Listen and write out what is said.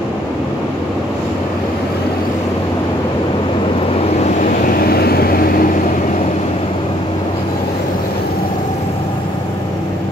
(no speech)